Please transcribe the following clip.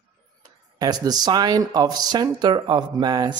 As the sign of center of mass.